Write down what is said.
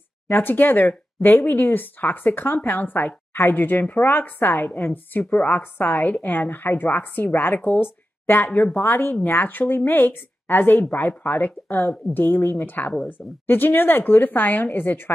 Now together, they reduce toxic compounds like hydrogen peroxide and superoxide and hydroxy radicals that your body naturally makes as a byproduct of daily metabolism. Did you know that glutathione is a